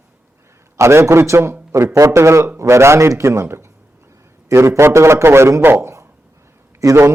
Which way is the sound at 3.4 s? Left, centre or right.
Right.